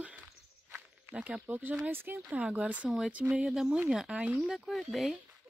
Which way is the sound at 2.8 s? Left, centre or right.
Centre.